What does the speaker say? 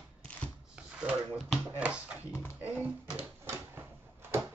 Starting with the SPA.